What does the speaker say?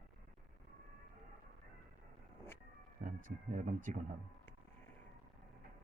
এরকম চিকন হবে।